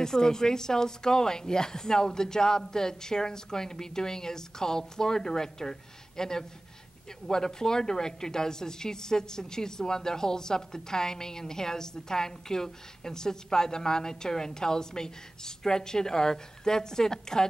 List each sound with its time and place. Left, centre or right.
0.0 s a woman's voice: left